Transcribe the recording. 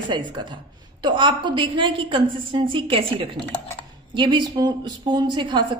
Size का था। तो आपको देखना है कि कंसिस्टेंसी कैसी रखनी है। ये भी स्पून से खा सकते।